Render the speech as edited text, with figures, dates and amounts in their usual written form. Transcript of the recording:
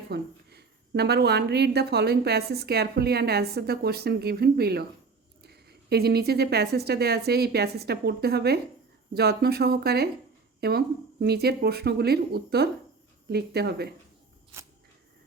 দেখুন, number 1, read the following passage carefully and answer the question given below. এই যে নিচে যে প্যাসেজটা দেওয়া আছে, এই প্যাসেজটা পড়তে হবে যত্ন সহকারে এবং নিচের প্রশ্নগুলির উত্তর লিখতে হবে।